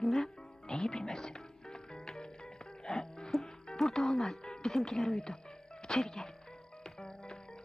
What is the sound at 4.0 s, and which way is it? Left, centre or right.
Speech, centre.